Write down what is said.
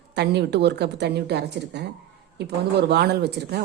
தண்ணி விட்டு 1 கப்பு தண்ணி விட்டு அரைச்சிருக்கேன். இப்போ வந்து ஒரு வாணல் வச்சுருக்கேன்.